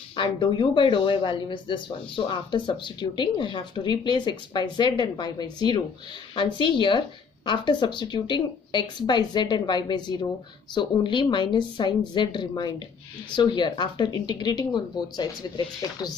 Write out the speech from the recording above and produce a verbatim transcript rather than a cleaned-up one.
And dou u by dou y value is this one. So after substituting, I have to replace x by z and y by zero. And see here, after substituting x by z and y by zero, so only minus sine z remained. So here, after integrating on both sides with respect to